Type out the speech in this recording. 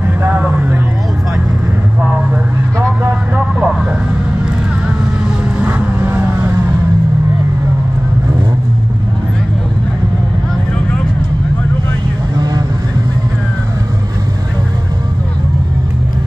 Finale van de standaard krachtklasse.